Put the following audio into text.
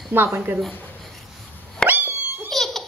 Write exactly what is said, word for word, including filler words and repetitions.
मग आपण करू.